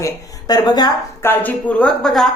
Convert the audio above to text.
तर बघा, काळजीपूर्वक बघा.